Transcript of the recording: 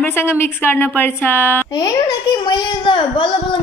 राम्रोसँग मिक्स गर्न पर्छ। हेर्नु न कि मैले त बल्ल बल्ल।